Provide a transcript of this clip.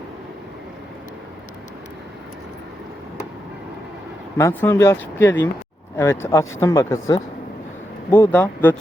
Ben şunu bir açıp geleyim. Evet, açtım bakası. Burada